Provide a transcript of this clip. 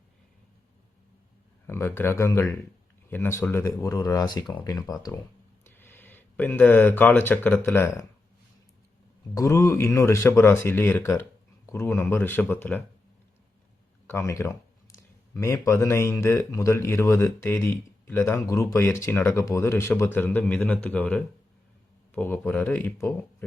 நம்ம கிரகங்கள் என்ன சொல்லுது ஒரு ஒரு ராசிக்கும் அப்படின்னு பார்த்துருவோம். இப்போ இந்த காலச்சக்கரத்தில் குரு இன்னும் ரிஷப ராசியிலே இருக்கார். குருவை நம்ம ரிஷபத்தில் காமிக்கிறோம். மே 15 முதல் 20 தேதியில் தான் குரு பயிற்சி நடக்க போகுது. ரிஷபத்திலிருந்து மிதுனத்துக்கு அவர் போக போகிறாரு. இப்போது.